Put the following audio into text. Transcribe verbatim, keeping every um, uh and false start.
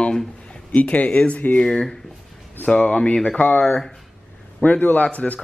Um, E K is here. So, I mean, the car, we're gonna do a lot to this car.